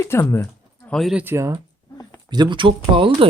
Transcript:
Gerçekten mi? Hayret ya. Bir de bu çok pahalı da.